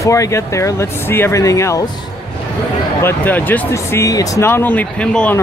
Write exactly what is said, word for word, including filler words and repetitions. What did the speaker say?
Before I get there, let's see everything else. But uh, just to see, it's not only pinball and